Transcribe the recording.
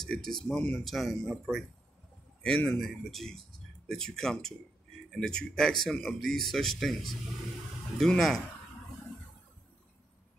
At this moment in time, I pray in the name of Jesus that you come to him and that you ask him of these such things. Do not.